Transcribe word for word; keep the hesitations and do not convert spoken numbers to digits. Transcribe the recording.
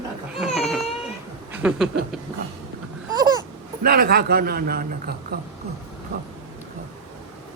না না, খা খা, না না না, খা খা খা খা।